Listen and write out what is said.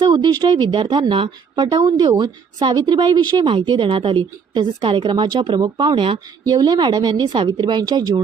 उद्दिष्ट हे विद्यार्थ्यांना पटवून देऊन सावित्रीबाईविषयी माहिती देण्यात आली. तसेच कार्यक्रमाच्या प्रमुख पाहुण्या येवले मॅडम यांनी सावित्रीबाईंच्या जीवनात.